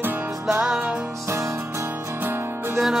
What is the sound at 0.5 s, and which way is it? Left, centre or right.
Music, centre.